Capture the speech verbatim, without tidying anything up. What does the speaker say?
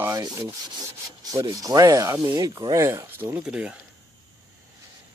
All right, though. But it grabs. I mean, it grabs, though. Look at that.